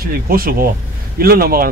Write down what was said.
보수고 일로 넘어가는.